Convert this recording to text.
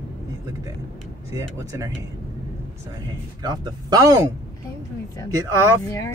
Yeah, look at that. See that? What's in her hand? What's in her hand? Get off the phone. Get off.